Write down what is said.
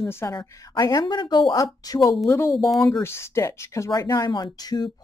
In the center. I am going to go up to a little longer stitch because right now I'm on 2.